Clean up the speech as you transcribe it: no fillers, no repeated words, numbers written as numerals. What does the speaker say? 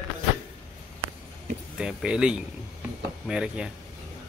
TP-Link mereknya.